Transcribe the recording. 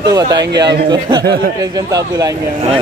तो बताएंगे आपको, प्रेसिडेंट साहब बुलाएंगे।